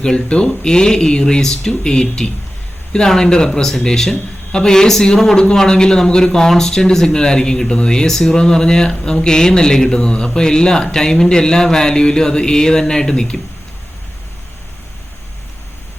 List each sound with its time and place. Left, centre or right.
0.0 s a man's voice: centre